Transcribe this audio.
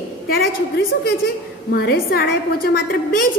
ત્યારે આ છોકરી શું કહે છે? મારે શાળાએ પહોંચવા માત્ર 2 જ